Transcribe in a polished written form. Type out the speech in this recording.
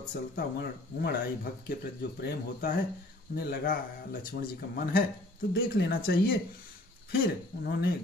वत्सलता उमड़ आई। भक्त के प्रति जो प्रेम होता है, उन्हें लगा लक्ष्मण जी का मन है तो देख लेना चाहिए। फिर उन्होंने